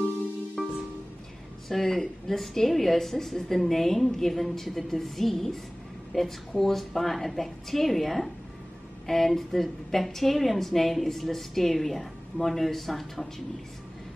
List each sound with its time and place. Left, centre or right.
0.6 s music: centre
1.7 s a woman's voice: centre